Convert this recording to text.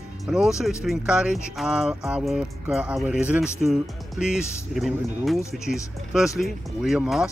But also it's to encourage our residents to please remember the rules, which is firstly, wear your mask.